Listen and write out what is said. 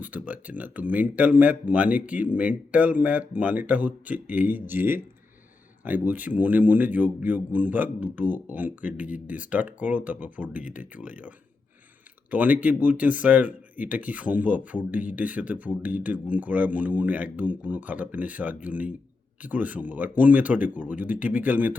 বুঝতে পারছেন না। তো মেন্টাল ম্যাথ মানে কি? মেন্টাল ম্যাথ মানেটা হচ্ছে এই যে আমি বলছি মনে মনে যোগ বিয়োগ গুণ ভাগ দুটো অঙ্কের ডিজিট দিয়ে স্টার্ট করো, তারপর ফোর ডিজিটে চলে যাও। তো অনেকেই বলছেন স্যার এটা কি সম্ভব, ফোর ডিজিটের সাথে ফোর ডিজিটের গুণ করা মনে মনে একদম কোনো খাতা পেনের সাহায্য নেই, কী করে সম্ভব? আর কোন মেথডে করবো? যদি টিপিক্যাল মেথড।